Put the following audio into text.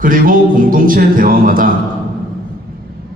그리고 공동체 대화마당.